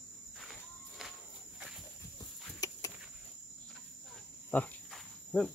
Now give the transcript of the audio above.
តោះ។